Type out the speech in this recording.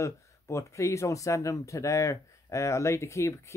But please don't send them to there. I'd like to keep